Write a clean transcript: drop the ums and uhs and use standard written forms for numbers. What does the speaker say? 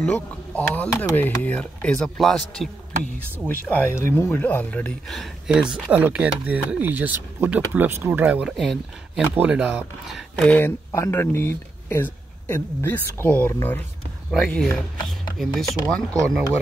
Look, all the way here is a plastic piece which I removed already, is allocated there. You just put the Phillips screwdriver in and pull it up, and underneath is in this corner right here, in this one corner where